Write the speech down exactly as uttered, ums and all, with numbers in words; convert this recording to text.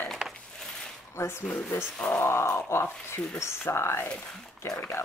Let's move this all off to the side. There we go.